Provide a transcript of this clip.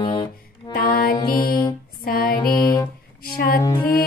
তালি সারে সাথে।